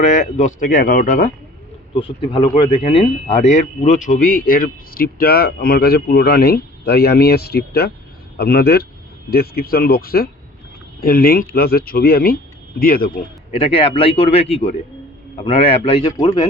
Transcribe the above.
10 থেকে 11 টাকা। তো ওষুধটি ভালো করে দেখে নিন। আর এর পুরো ছবি, এর স্ট্রিপটা আমার কাছে পুরোটা নেই, তাই আমি এর স্ট্রিপটা আপনাদের ডেসক্রিপশান বক্সে এর লিঙ্ক প্লাস এর ছবি আমি দিয়ে দেবো। এটাকে অ্যাপ্লাই করবে কি করে, আপনারা অ্যাপ্লাই যে করবেন।